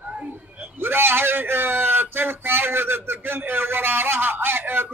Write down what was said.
Ilaahay tolkaa wada degan ee walaalaha ah ee.